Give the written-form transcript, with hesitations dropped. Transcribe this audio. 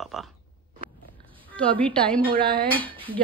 तो अभी टाइम हो रहा है।